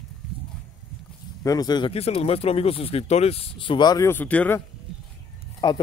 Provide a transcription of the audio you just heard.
Vean ustedes, aquí se los muestro, amigos suscriptores, su barrio, su tierra.